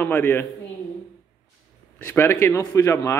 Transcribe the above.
Maria? Sim. Espero que ele não fuja mais.